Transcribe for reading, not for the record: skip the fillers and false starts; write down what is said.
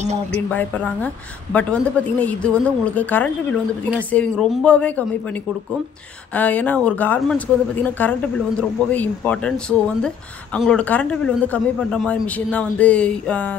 அப்படின்னு பயப்படுறாங்க. பட் வந்து பார்த்திங்கன்னா இது வந்து உங்களுக்கு கரண்ட் பில் வந்து பார்த்திங்கன்னா சேவிங் ரொம்பவே கம்மி பண்ணி கொடுக்கும். ஏன்னா ஒரு கார்மெண்ட்ஸ்க்கு வந்து பார்த்திங்கன்னா கரண்ட் பில் வந்து ரொம்பவே இம்பார்ட்டன்ட். ஸோ வந்து அவங்களோட கரண்ட் பில் வந்து கம்மி பண்ணுற மாதிரி மிஷின் தான் வந்து.